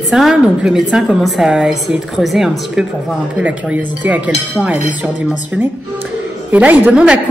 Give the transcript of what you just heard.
Donc le médecin commence à essayer de creuser un petit peu pour voir un peu la curiosité, à quel point elle est surdimensionnée. Et là, il demande à